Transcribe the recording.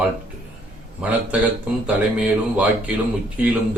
வாழ்த்து. மனத்தகத்தும் தலைமேலும் வாக்கிலும் உச்சியிலும்.